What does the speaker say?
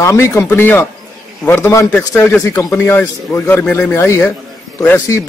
नामी कंपनियां, वर्धमान टेक्सटाइल जैसी कंपनियां इस रोजगार मेले में आई है, तो ऐसी।